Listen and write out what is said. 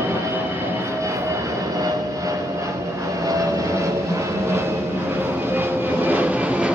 (no speech)